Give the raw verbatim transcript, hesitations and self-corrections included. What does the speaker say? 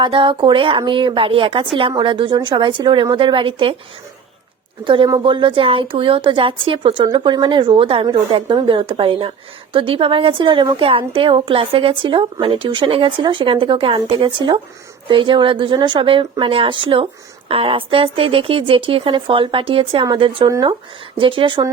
দাওয়া করে আমি বাড়ি একা ছিলাম, ওরা দুজন সবাই ছিল রেমোদের বাড়িতে। তো রেমো বললো যে আয় তুইও তো যাচ্ছি, প্রচন্ড পরিমাণে রোদ, আর আমি রোদে একদমই বেরোতে পারি না। তো দীপ আবার গেছিলো রেমোকে আনতে, ও ক্লাসে গেছিলো মানে টিউশনে গেছিলো, সেখান থেকে ওকে আনতে গেছিলো। তো এই যে ওরা দুজনে সবে মানে আসলো, আর আস্তে আস্তেই দেখি জেঠি এখানে ফল পাঠিয়েছে আমাদের জন্য। জেঠিরা সন্ধ্যা।